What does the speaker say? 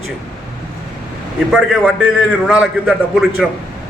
ఇప్పటికే వడ్డీ లేని రుణాల కింద డబ్బులు ఇచ్చినాం.